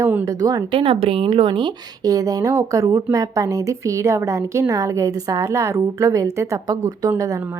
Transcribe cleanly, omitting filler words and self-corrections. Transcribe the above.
ఉండదు. అంటే నా బ్రెయిన్లోని ఏదైనా ఒక రూట్ మ్యాప్ అనేది ఫీడ్ అవ్వడానికి 4-5 సార్లు ఆ రూట్లో వెళ్తే తప్ప గుర్తుండదు అనమాట.